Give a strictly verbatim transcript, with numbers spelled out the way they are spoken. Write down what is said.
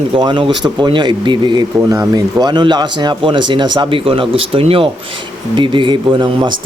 Kung anong gusto po nyo, ibibigay po namin. Kung anong lakas nga po na sinasabi ko na gusto nyo, ibibigay po ng Master.